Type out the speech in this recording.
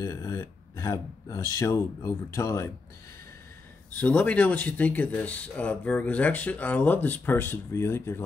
have shown over time. So let me know what you think of this, Virgos. Actually, I love this person for you. I think they're